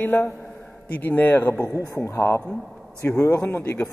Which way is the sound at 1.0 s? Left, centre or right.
Left.